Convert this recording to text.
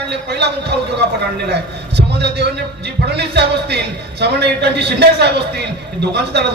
आणले, पहिला मोठा उद्योग आपण आणलेला आहे. सन्माननीय देवेंद्रजी फडणवीस साहेब असतील, सन्माननीय एकनाथजी शिंदे साहेब असतील, हे दोघांचं त्यांना.